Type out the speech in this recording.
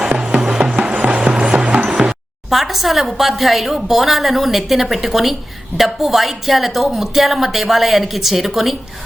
పాఠశాల ఉపాధ్యాయులు బోనాలను నెత్తిన పెట్టుకుని డప్పు వాయిద్యాలతో ముత్యాలమ్మ దేవాలయానికి చేరుకొని.